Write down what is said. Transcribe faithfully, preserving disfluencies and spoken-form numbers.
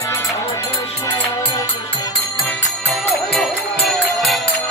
Hare Krishna, Hare Krishna.